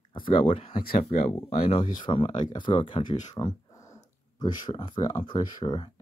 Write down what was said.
I forgot what, like, I forgot. I know he's from, like, I forgot what country he's from. Pretty sure, I forgot. I'm pretty sure.